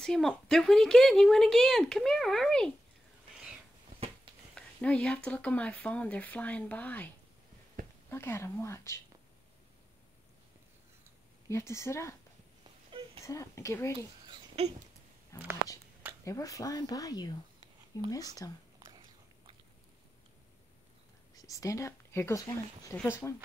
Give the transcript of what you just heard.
See him up. There went again. He went again. Come here, hurry. No, you have to look on my phone. They're flying by. Look at them. Watch. You have to sit up. Sit up and get ready. Now watch. They were flying by you. You missed them. Stand up. Here goes one. There goes one.